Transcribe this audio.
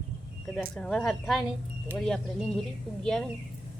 કદાચ વરસાદ થાય ને તો વળી આપણે લીંબુડી ઉગી આવે ને.